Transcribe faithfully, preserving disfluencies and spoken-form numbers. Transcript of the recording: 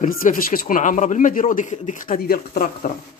بالنسبة فاش كتكون عامرة بالماء ديروا ديك ديك القضية ديال قطرة قطرة.